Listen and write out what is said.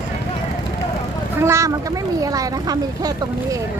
ข้างล่างมันก็ไม่มีอะไรนะคะ มีแค่ตรงนี้เอง